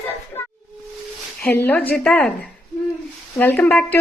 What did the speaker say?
Hello Jitarth, welcome back to